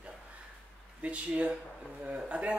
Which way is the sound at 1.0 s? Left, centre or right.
Right.